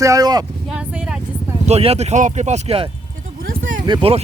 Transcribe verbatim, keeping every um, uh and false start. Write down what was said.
से आए हो आप? यहाँ से ही, राजस्थान। तो यह दिखाओ, आपके पास क्या है? ये तो बुरश है। नहीं, बुरश।